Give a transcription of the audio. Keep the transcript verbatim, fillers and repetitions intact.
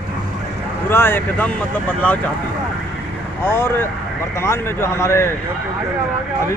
पूरा एकदम मतलब बदलाव चाहती है। और वर्तमान में जो हमारे अभी।